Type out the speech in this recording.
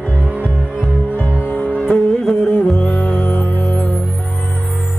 Koiborora.